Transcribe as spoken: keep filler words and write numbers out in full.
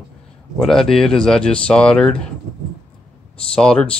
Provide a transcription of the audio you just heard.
What I did is I just soldered, soldered,